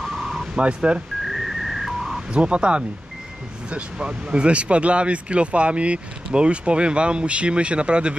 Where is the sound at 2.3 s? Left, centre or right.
Right.